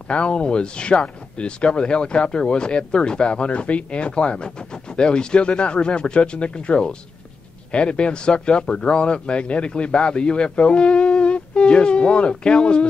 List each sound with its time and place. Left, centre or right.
0.1 s speech: left